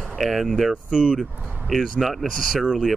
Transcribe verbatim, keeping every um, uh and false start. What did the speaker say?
And their food is not necessarily.